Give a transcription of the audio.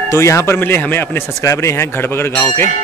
तो यहाँ पर मिले हमें अपने सब्सक्राइबर हैं गढ़बगड़ गांव के।